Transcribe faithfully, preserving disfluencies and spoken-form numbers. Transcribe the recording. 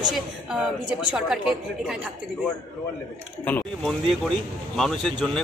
BJP সরকারকে এখানে থাকতে দেবে। মন দিয়ে করি, মানুষের জন্য।